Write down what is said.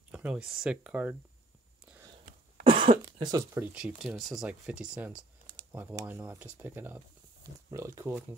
Really sick card. This was pretty cheap too. This is like 50 cents. Like, why not just pick it up? Really cool looking.